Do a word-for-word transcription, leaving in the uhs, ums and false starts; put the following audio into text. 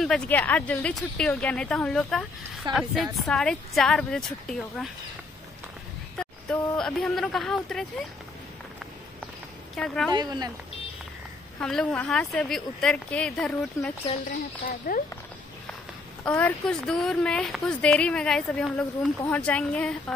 बज गया, आज जल्दी छुट्टी हो गया, नहीं तो हम लोग का अब से साढ़े चार बजे छुट्टी होगा। तो, तो अभी हम दोनों कहाँ उतरे थे, क्या ग्राउंड? डायगोनल। हम लोग वहाँ से अभी उतर के इधर रूट में चल रहे हैं पैदल, और कुछ दूर में कुछ देरी में गाइस अभी हम लोग रूम पहुँच जाएंगे। और।